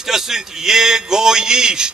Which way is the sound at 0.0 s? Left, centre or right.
Centre.